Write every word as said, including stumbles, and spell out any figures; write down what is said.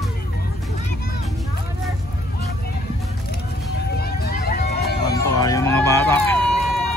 Tuwa yung mga bata.